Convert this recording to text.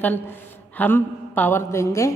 कल हम पावर देंगे।